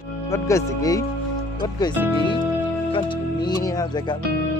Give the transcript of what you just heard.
ক'ত গৈছে কি, ক'ত গৈছে কি? ইমান ধুনীয়া জেগা।